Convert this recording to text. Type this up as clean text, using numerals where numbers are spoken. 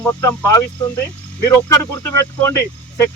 మొత్తం భావిస్తుంది. మీరు ఒక్కటి గుర్తుపెట్టుకోండి.